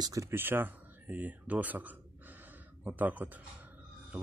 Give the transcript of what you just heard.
Из кирпича и досок. Вот так вот.